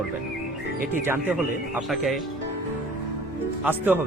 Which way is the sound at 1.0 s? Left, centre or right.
Centre.